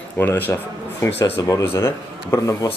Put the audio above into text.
Buni o'sha funksiyasi bor o'zini. Birni.